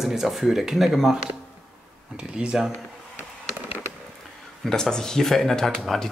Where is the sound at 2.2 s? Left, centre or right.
Centre.